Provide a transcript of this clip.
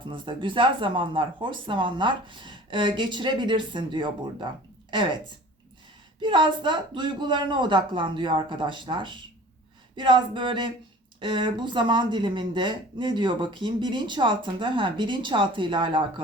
Hayatınızda güzel zamanlar, hoş zamanlar geçirebilirsin diyor burada. Evet. Biraz da duygularına odaklan diyor arkadaşlar. Biraz böyle bu zaman diliminde ne diyor bakayım? Bilinç altında, bilinçaltıyla alakalı.